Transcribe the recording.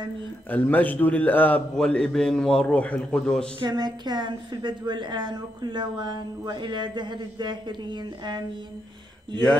آمين. المجد للآب والابن والروح القدس، كما كان في البدء والآن وكل أوان وإلى دهر الداهرين، آمين. يا.